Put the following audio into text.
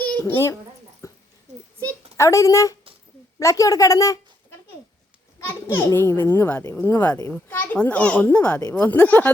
നീ അവിടെ ഇരുന്നേ. ബ്ലാക്കി അവിടെ കിടന്നേ. നീ ഇങ്ങ് വാ ദേവ്, ഇങ്ങ് വാ ദേവ്, ഒന്ന് ഒന്ന് വാ ദേവ്, ഒന്ന് വാ.